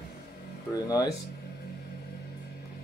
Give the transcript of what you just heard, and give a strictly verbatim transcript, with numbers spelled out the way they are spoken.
Pretty nice.